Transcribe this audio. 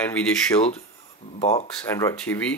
Nvidia Shield box Android TV.